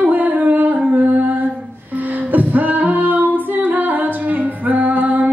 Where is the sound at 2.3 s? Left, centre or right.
Right.